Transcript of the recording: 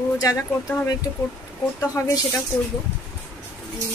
যা যা করতে হবে একটু করতে হবে, সেটা করব।